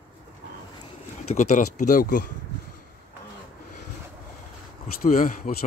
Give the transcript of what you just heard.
Tylko teraz pudełko kosztuje, bo trzeba.